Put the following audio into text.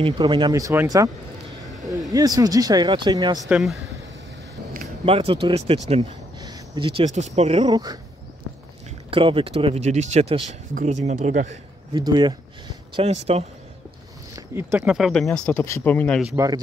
Promieniami słońca. Jest już dzisiaj raczej miastem bardzo turystycznym. Widzicie, jest tu spory ruch. Krowy, które widzieliście też w Gruzji na drogach, widuję często. I tak naprawdę miasto to przypomina już bardziej.